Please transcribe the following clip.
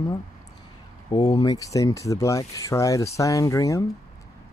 All mixed into the Black Shroud of Sandringham.